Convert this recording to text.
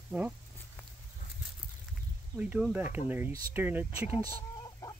Huh? What are you doing back in there? You staring at chickens?